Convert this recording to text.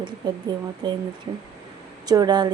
పెద్ద ఏమవుతాయింది ఫ్రెండ్స్, చూడాలి.